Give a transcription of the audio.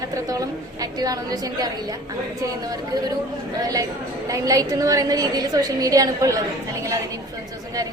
എത്രത്തോളം ആക്റ്റീവ് ആണോ എന്ന് ചോദിച്ചാൽ എനിക്കറിയില്ല. അങ്ങനെ ചെയ്യുന്നവർക്ക് ഒരു ലൈം ലൈറ്റ് എന്ന് പറയുന്ന രീതിയിൽ സോഷ്യൽ മീഡിയ ആണ് ഇപ്പോൾ ഉള്ളത്. അല്ലെങ്കിൽ അതിന് ഇൻഫ്ലുവൻസേഴ്സും.